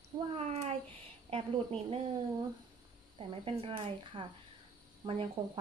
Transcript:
วายแอบหลุดนิดนึง แต่ไม่เป็นไรค่ะ มันยังคงความ